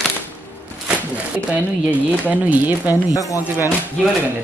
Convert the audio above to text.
ये पहनूं या ये पहनूं, ये पहनूं, कौन से पहनूं? ये वाले पहन लेते।